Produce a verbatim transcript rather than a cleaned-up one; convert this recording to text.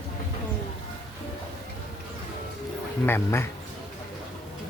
แหม่มไหม